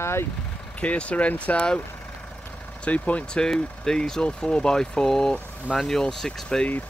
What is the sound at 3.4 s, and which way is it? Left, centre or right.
Speech, centre.